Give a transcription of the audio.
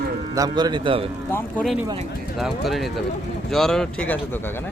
দাম করে নিতে হবে। দাম করে নিবেন। দাম করে নিতে হবে। জ্বরও ঠিক আছে তো কাকা, না?